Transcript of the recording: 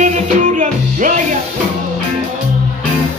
To the right.